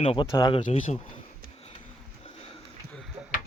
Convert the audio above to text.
એનો પથ્થર આગળ જોઈશું.